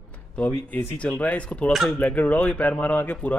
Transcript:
तो अभी एसी चल रहा है, इसको थोड़ा सा भी ब्लैंकेट उड़ाओ, ये पैर मार मार के पूरा।